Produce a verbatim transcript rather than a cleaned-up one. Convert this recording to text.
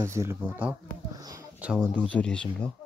ديال البوطه تا هو ندوزو ليه جملة.